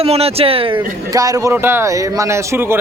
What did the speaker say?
মনে হচ্ছে গায়ের উপর ওটা মানে শুরু করে।